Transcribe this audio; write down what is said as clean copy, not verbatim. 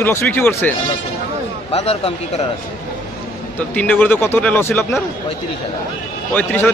Loss বিক্রি করছেন? বাজার কম, কি করার আছে? তো তিনটে গরুতে কতটা লস ছিল আপনার? 35,000। 35,000।